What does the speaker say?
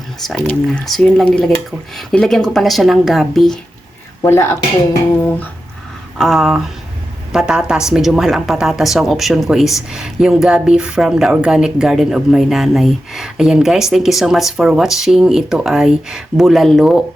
So, ayan na. So, yun lang nilagay ko. Nilagyan ko pala siya ng gabi. Wala akong patatas. Medyo mahal ang patatas. So, ang option ko is yung gabi from the organic garden of my nanay. Ayan guys, thank you so much for watching. Ito ay bulalo.